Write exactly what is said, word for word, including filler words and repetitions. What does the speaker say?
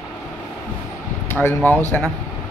आज मांस आहे ना.